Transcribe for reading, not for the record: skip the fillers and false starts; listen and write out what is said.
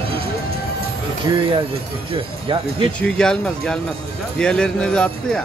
Küçüğü gelecek, küçüğü. Ya, Küçüğü gelmez, gelmez. Diğerlerine de attı ya.